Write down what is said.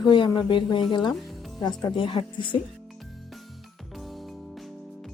হয়ে আমরা বের হয়ে গেলাম, রাস্তা দিয়ে হাঁটতেছি।